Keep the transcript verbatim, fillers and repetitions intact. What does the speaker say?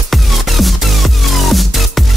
(no speech)